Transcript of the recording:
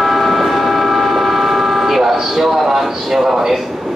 次は塩釜、塩釜です。